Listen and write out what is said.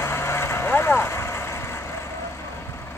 יאללה.